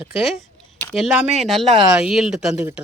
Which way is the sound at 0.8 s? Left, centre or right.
Centre.